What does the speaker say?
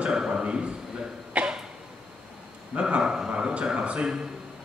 Trợ quản lý lớp học và hỗ trợ học sinh.